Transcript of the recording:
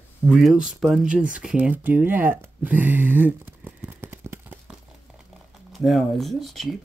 Real sponges can't do that. Now, is this cheap?